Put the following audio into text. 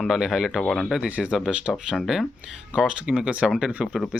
ఉండాలి, హైలైట్ అవ్వాలంటే this is the best option అండి. కాస్ట్కి మీకు 1750 రూపీస్.